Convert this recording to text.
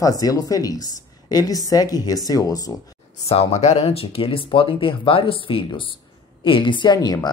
Fazê-lo feliz. Ele segue receoso. Salma garante que eles podem ter vários filhos. Ele se anima.